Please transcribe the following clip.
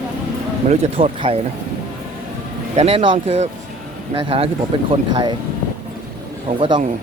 ไม่รู้จะโทษใครนะ แต่แน่นอนคือ ในฐานะที่ผมเป็นคนไทย ผมก็ต้อง